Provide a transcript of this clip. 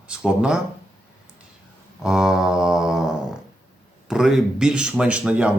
Складна. При більш-менш наявності.